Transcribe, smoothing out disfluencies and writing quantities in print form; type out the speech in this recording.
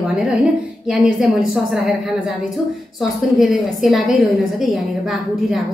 भनेर होइन। यहाँनिर चाहिँ मैले सस राखेर खान जाँदैछु। सस पनि फेरि सेलाएकै रहेनछ कि, यहाँनिर बाफ उठिरहेको।